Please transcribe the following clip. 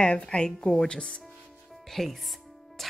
Have a gorgeous piece.